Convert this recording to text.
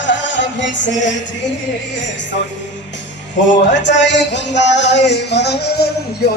พิเศษที่สุด หัวใจของอ้ายมันหยุด